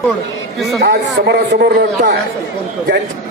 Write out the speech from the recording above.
आज समोरासमोर लढताय. ज्यांची.